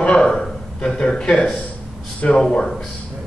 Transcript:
Her that their kiss still works.